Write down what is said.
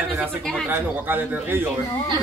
Así como traen los guacales del río, ¿ves?